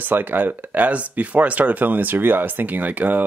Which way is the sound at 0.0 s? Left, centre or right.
Right.